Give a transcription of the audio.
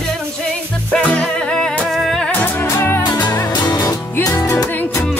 Didn't change the past. Used to think.